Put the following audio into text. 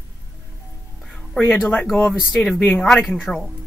Or you had to let go of a state of being out of control.